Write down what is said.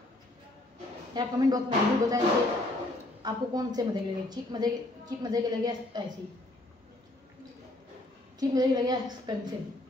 आप comment box में ज़रूर बताएं कि आपको कौन से मज़े के लगे, चीप मज़े के लगे या स्पाइसी, चीप मज़े के लगे या एक्सपेंसिव।